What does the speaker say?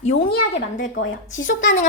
용이하게 만들 거예요. 지속 가능한.